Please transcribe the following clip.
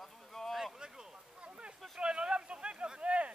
Pomyślmy trochę, no ja bym to wygrał, ej!